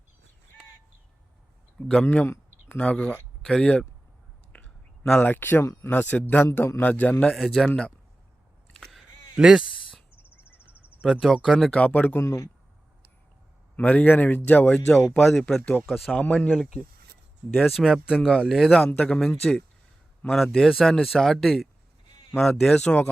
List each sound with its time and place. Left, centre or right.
1.9 s speech: centre
5.2 s a man's voice: left
7.3 s a man's voice: centre
9.3 s a sound: centre
10.2 s a sound: left
11.0 s a man's voice: centre
11.5 s speech: centre
12.2 s speech: left
13.7 s a man's voice: left
15.1 s a man's voice: centre
16.1 s speech: centre
16.5 s a man's voice: centre